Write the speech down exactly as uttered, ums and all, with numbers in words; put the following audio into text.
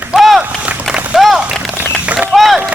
Four, two, five.